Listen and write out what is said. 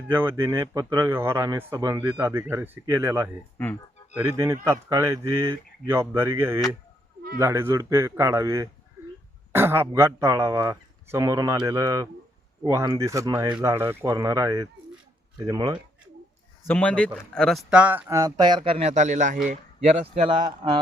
च्या वतीने पत्रव्यवहार आम्ही संबंधित अधिकाऱ्याशी केलेला आहे. तरी त्यांनी तात्काळ याची जबाबदारी घ्यावी, झाडे झुडपे काढावे, अपघात टाळावा. समोरून आलेलं वाहन दिसत नाही, झाडं कॉर्नर आहेत, त्याच्यामुळं संबंधित रस्ता तयार करण्यात आलेला आहे. या रस्त्याला.